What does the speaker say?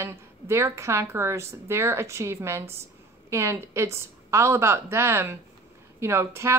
Their conquerors, their achievements, and it's all about them, you know,